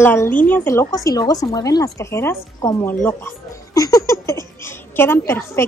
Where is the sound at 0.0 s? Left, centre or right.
Centre.